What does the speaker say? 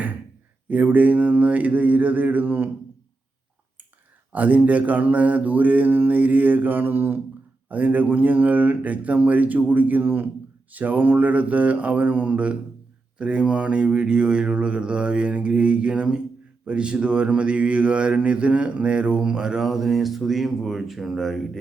എവിടെ നിന്ന് ഇത് ഇര തേടുന്നു? അതിന്റെ കണ്ണ് ദൂരെ നിന്ന് ഇരയെ കാണുന്നു. അതിന്റെ കുഞ്ഞുങ്ങൾ രക്തം വലിച്ചു കുടിക്കുന്നു. ശവമുള്ളിടത്ത് അവനുമുണ്ട്. ഇത്രയുമാണ് ഈ വീഡിയോയിലുള്ള. കർത്താവെ അനുഗ്രഹിക്കണമേ. പരിശുദ്ധ പരമദിവ്യകാരുണ്യത്തിന് നേരവും ആരാധനയും സ്തുതിയും പുകഴ്ചയുണ്ടാകട്ടെ.